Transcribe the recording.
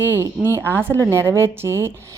నీ ఆశలు నెరవేర్చి.